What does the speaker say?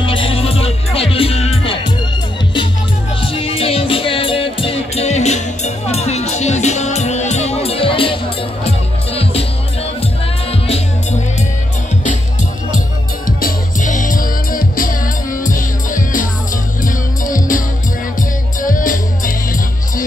She's got a ticket. I think she's gonna use it. She's gonna fly away. Someone.